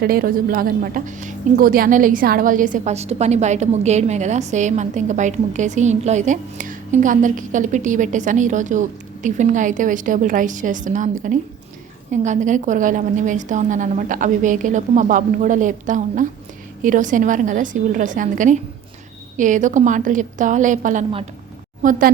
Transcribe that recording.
Saturday రోజు blog అనమాట. ఇంక ఉదయాన్నే లెగిసి ఆడవాళ్ళు చేసే ఫస్ట్ పని బయట ముగ్గేయడమే కదా, సేమ్ అంతే. ఇంకా బయట ముగ్గేసి ఇంట్లో అయితే ఇంకా అందరికీ కలిపి టీ పెట్టేశాను. ఈరోజు టిఫిన్గా అయితే వెజిటేబుల్ రైస్ చేస్తున్నా, అందుకని కూరగాయలు అవన్నీ వేస్తూ ఉన్నాను అనమాట. అవి వేగేలోపు మా బాబుని కూడా లేపుతూ ఉన్నా. ఈరోజు శనివారం కదా, సివిల్ డ్రెస్, అందుకని ఏదో ఒక మాటలు చెప్తా లేపాలన్నమాట. మొత్తానికి.